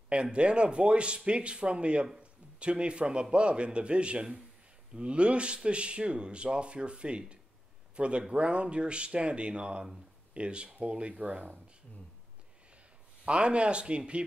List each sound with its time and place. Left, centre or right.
0.1 s speech: right
11.2 s speech: right
13.2 s speech: right